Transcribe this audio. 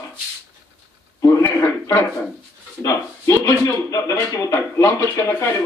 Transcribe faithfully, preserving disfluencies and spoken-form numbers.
Prestaň. Да. Ну вот возьмем, да, давайте вот так. Лампочка накаливания.